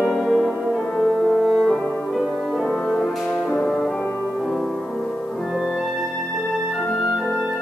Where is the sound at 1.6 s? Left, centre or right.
Centre.